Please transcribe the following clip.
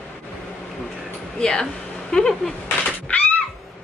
Okay. Yeah.